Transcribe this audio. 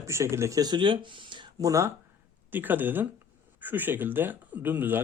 Bir şekilde kesiliyor. Buna dikkat edin. Şu şekilde dümdüz.